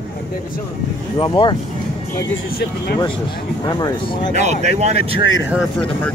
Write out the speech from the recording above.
You want more? Like this is shit for memories. Delicious. Memories. No, they want to trade her for the merch.